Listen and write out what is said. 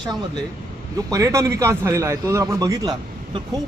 वर्षामधले जो पर्यटन विकास झालेला आहे तो जर आपण बघितला तर खूप.